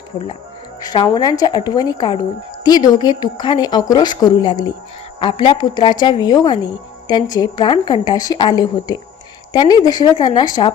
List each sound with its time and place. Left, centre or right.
0.8 s speech: centre